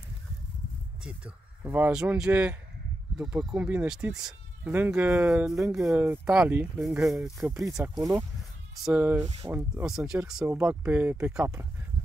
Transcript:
Titu. Va ajunge, după cum bine știți, lângă Tali, lângă căpriță acolo, o să încerc să o bag pe capră.